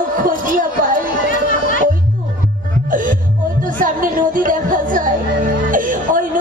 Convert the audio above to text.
খুঁজিয়া পাই। ওই তো সামনে নদী দেখা যায়, ওই।